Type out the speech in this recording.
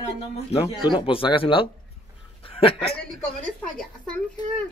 No, tú no, pues hágase un lado. Ay, Beli, ¿cómo eres payasa, mija?